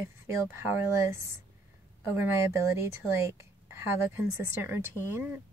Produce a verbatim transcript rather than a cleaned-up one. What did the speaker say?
I feel powerless over my ability to like have a consistent routine.